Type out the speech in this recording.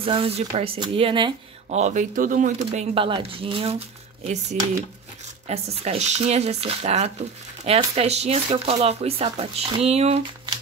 Anos de parceria, né? Ó, veio tudo muito bem embaladinho. Essas caixinhas de acetato. É as caixinhas que eu coloco os sapatinhos.